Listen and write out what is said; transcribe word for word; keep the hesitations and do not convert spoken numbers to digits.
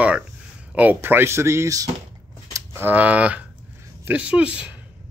Oh, price of these? Uh, this was...